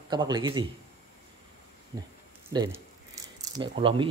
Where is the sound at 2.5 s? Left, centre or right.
Centre.